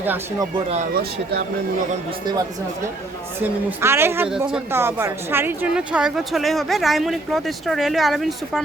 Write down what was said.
80-90 টাকা গজ, সেটা আপনি মনে করেন বুঝতেই পারতেছেন আজকে সেমি মুসলিম 2.5 হাত বহর, তাও আবার শাড়ির জন্য 6 গজ হলেই হবে। Raimoni cloth store, railway Alamin super.